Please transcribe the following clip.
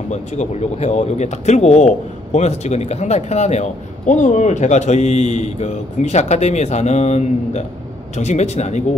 한번 찍어 보려고 해요. 여기에 딱 들고 보면서 찍으니까 상당히 편하네요. 오늘 제가 저희 그 군기시 아카데미에서 하는 정식 매치는 아니고.